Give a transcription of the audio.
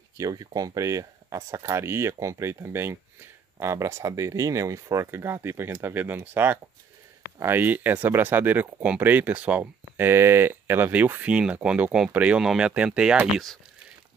Que eu que comprei a sacaria, comprei também a abraçadeira aí, né? O enforca gato aí pra gente tá vedando o saco. Aí essa abraçadeira que eu comprei, pessoal, ela veio fina. Quando eu comprei eu não me atentei a isso.